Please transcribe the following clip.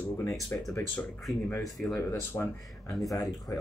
We're going to expect a big sort of creamy mouthfeel out of this one, and they've added quite a